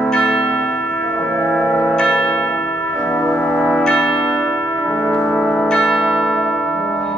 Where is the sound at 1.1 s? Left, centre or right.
Left.